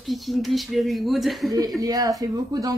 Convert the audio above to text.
Speak English very good. Léa a fait beaucoup d'anglais.